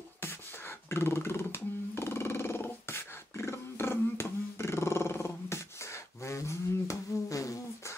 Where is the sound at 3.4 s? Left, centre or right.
Left.